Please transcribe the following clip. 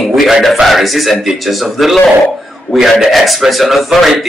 We are the Pharisees and teachers of the law. We are the experts on authority.